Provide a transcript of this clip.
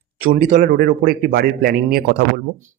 চণ্ডীতলা রোডের ওপরে একটি বাড়ির প্ল্যানিং নিয়ে কথা বলবো।